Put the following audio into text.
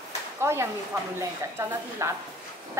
ก็ยังมีความรุนแรงจากเจ้าหน้าที่รัฐ